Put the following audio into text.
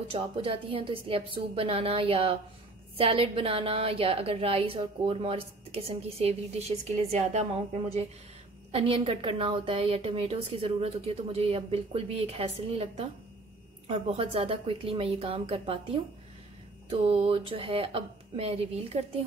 Chop हो जाती हैं, तो इसलिए अब सूप बनाना या सैलड बनाना या अगर राइस और कोरमा और इस किस्म की सेवरी डिशेस के लिए ज़्यादा अमाउंट में मुझे अनियन कट करना होता है या टमेटोज़ की ज़रूरत होती है, तो मुझे ये अब बिल्कुल भी एक हैसल नहीं लगता और बहुत ज़्यादा क्विकली मैं ये काम कर पाती हूँ। तो जो है अब मैं रिवील करती हूँ।